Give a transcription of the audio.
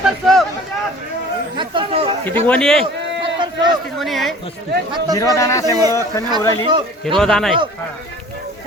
किती गोणी आहे? 35 गोणी आहे. हिरवा दाणा असल्यामुळं कमी होऊ राहिली. हिरवा दाणा आहे.